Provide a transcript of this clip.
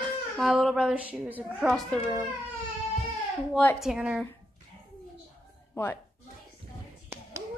My little brother's shoes across the room. What, Tanner? What?